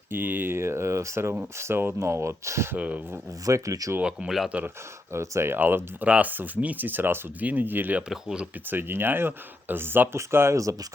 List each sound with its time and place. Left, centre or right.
0.1 s speech: right
2.7 s speech: centre
3.4 s speech: right
4.0 s speech: centre
5.1 s speech: right
5.5 s speech: right
8.1 s speech: centre
8.6 s speech: right